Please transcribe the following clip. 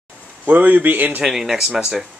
Where will you be interning next semester?